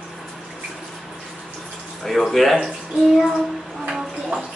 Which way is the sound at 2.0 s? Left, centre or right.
Centre.